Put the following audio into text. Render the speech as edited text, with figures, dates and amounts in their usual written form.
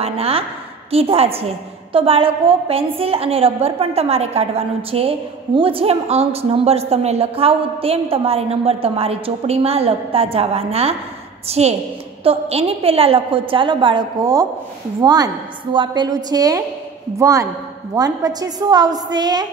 કીધા છે. તો બાળકો, પેન્સિલ અને રબર પણ તમારે કાઢવાનું છે. હું જેમ અંક નંબર્સ તમને લખાવું તેમ તમારે નંબર તમારી ચોપડીમાં લખતા જવાના છે. તો એની પહેલાં લખો, ચાલો બાળકો, 1. શું આપેલું છે? 1. 1 પછી શું આવશે?